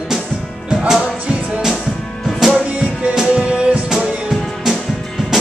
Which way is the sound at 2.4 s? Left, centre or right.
Centre.